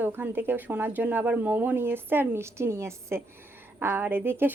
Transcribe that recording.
ওখান থেকে সোনার জন্য আবার মোমো নিয়ে এসছে আর মিষ্টি নিয়ে এসছে। আর এদিকে।